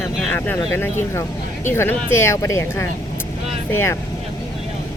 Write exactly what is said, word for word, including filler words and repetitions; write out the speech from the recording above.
ำค่ะอาบน้ำแล้วก็นั่งกินข้าวกินข้าวน้ำแจวปลาแดกค่ะ แซ่บ